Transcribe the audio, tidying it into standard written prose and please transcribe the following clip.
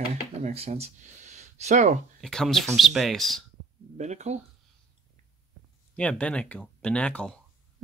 Okay, that makes sense. So it comes from space. Binacle? Yeah, Binacle. Binacle.